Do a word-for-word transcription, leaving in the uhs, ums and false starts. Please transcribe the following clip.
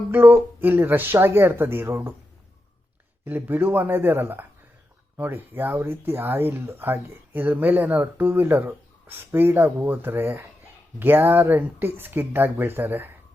ಇಲ್ಲಿ ರಶ್ ಆಗೇ ಇರ್ತದೆ ಈ ರೋಡು. ಇಲ್ಲಿ ಬಿಡುವು ಅನ್ನೋದೇ ಇರಲ್ಲ. ನೋಡಿ ಯಾವ ರೀತಿ ಆಯಿಲ್ ಆಗಿ ಇದ್ರ ಮೇಲೆ ಏನಾದ್ರು ಟೂ ವೀಲರು ಸ್ಪೀಡಾಗಿ ಹೋದರೆ ಗ್ಯಾರಂಟಿ ಸ್ಕಿಡ್ಡಾಗಿ ಬೀಳ್ತಾರೆ.